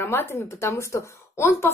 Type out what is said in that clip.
Ароматами, потому что он